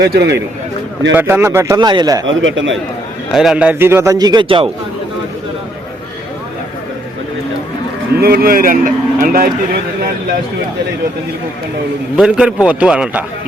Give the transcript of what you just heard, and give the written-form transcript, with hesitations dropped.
കച്ചവടം കഴിഞ്ഞു. പെട്ടെന്ന് പെട്ടെന്നായല്ലേ? അത് പെട്ടെന്നായി. അത് 2025-ക്ക് വെച്ചാവും. ഇന്ന് ഇവിടുന്ന് 2024 ലാസ്റ്റ് മേടിച്ചാലേ 25-ൽ കൊടുക്കണ്ടാവുള്ളൂ. ഇവനിക്കൊരു പോത്ത് വേണം കേട്ടാ.